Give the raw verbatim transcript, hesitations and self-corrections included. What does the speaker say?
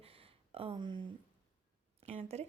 ಏನಂತಾರೆ.